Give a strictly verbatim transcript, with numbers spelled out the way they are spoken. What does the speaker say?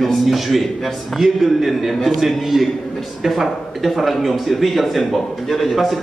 Ñoom ñu joué. Merci. Yéegal leen leen, jox leen ñu yéeg. Defar defaral ñoom seen riijal seen bopp. Jërëjëf. Parce que.